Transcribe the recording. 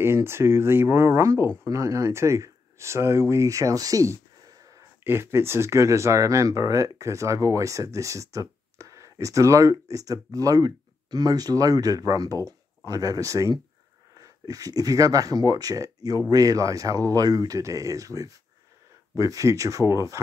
Into the Royal Rumble for 1992. So we shall see if it's as good as I remember it, because I've always said this is the most loaded Rumble I've ever seen. If you go back and watch it, you'll realise how loaded it is with future Fall of